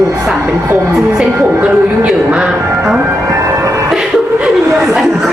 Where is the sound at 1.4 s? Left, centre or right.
Right.